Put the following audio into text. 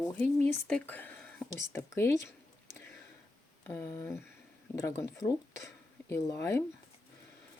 Другий містик ось такий. Dragon Fruit і лайм.